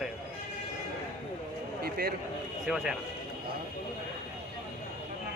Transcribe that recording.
మీ పేరు? శివసేన.